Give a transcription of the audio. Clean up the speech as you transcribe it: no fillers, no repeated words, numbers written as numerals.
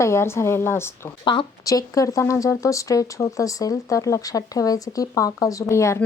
तयार झालेला असतो. पाक चेक करताना जर तो स्ट्रेच होत असेल तर लक्षात ठेवायचं की पाक अजून तयार.